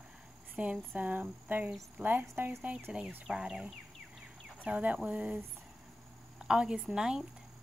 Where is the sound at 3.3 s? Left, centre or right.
Centre.